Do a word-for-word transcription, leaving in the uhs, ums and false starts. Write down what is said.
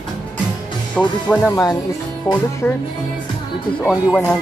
So this one naman is polo shirt, which is only one hundred.